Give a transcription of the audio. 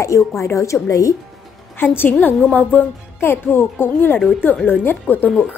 Yêu quái đói trộm lấy. Hắn chính là Ngưu Ma Vương, kẻ thù cũng như là đối tượng lớn nhất của Tôn Ngộ.